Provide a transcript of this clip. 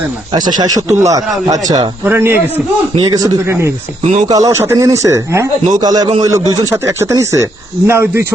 আচ্ছা, 60-70 লাখ। আচ্ছা, ওরা নিয়ে গেছে। নিয়ে গেছে। ওরা নিয়ে গেছে। নৌকালাও সাথে নিয়ে নিছে? হ্যাঁ। নৌকালা এবং ওই লোক দুইজন সাথে একসাথে নিছে? না, ওই দুই।